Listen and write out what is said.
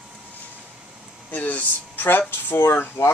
It is prepped for